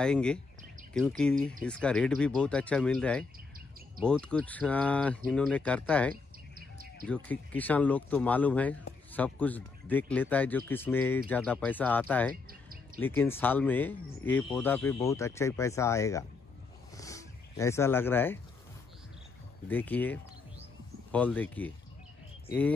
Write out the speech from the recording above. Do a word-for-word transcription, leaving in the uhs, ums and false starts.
आएंगे क्योंकि इसका रेट भी बहुत अच्छा मिल रहा है। बहुत कुछ इन्होंने करता है, जो कि किसान लोग तो मालूम है सब कुछ देख लेता है जो किसमें ज़्यादा पैसा आता है, लेकिन साल में ये पौधा पे बहुत अच्छा ही पैसा आएगा ऐसा लग रहा है। देखिए फल देखिए ये।